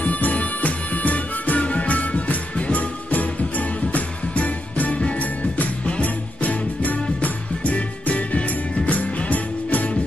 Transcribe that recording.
(no speech)